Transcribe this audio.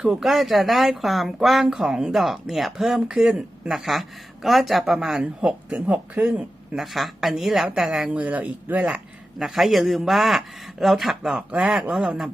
ครูก็จะได้ความกว้างของดอกเนี่ยเพิ่มขึ้นนะคะ ก็จะประมาณ6ถึง6ครึ่งนะคะ อันนี้แล้วแต่แรงมือเราอีกด้วยแหละนะคะ อย่าลืมว่าเราถักดอกแรกแล้วเรานำ